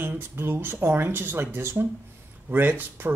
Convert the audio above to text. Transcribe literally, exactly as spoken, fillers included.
Blues, oranges like this one, reds, purple.